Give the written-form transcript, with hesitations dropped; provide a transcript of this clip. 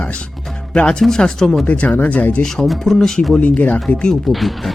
প্রাচীন শাস্ত্র মতে জানা যায় যে সম্পূর্ণ শিবলিঙ্গের আকৃতি উপবৃত্তাকার।